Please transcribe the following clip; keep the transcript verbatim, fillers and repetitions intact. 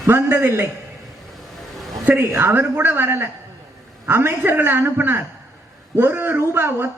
வந்ததில்லை. சரி, அவர் கூட வரல, அமைச்சர்களை அனுப்பினார். ஒரு ரூபா.